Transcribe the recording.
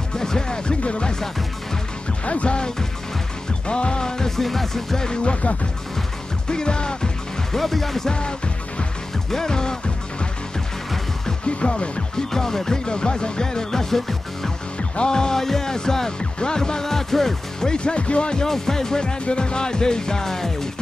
Yes, yeah, take it to the baseline. And time. Oh, let's see, Nice and JD Walker. Pick it up. Well, big up yourself. You know. Keep coming, keep coming. Bring the vibes and get it rushing. Oh, yes, and round about our crew. We take you on your favorite end of the night DJ.